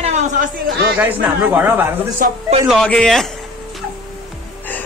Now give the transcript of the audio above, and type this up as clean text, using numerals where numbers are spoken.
ल गाइस, हाम्रो घरमा भएको जति सबै लगे यहाँ।